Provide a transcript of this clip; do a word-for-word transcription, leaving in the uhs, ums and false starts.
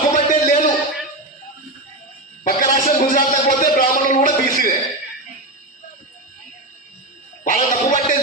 పట్టేది లేదు. పక్క రాష్ట్రం గుజరాత్ పోతే బ్రాహ్మణులు కూడా బీసీలే. వాళ్ళ తప్పు పట్టేది.